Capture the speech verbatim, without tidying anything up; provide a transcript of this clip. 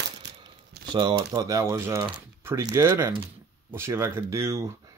So I thought that was uh, pretty good, and we'll see if I could do.